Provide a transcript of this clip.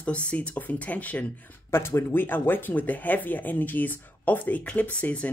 Those seeds of intention. But when we are working with the heavier energies of the eclipse season,